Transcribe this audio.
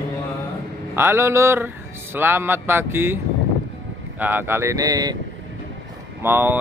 Halo Lur, selamat pagi. Nah, kali ini mau